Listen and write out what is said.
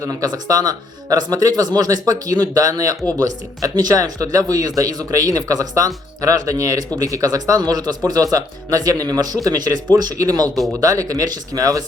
Казахстана рассмотреть возможность покинуть данные области. Отмечаем, что для выезда из Украины в Казахстан граждане Республики Казахстан могут воспользоваться наземными маршрутами через Польшу или Молдову, далее коммерческими.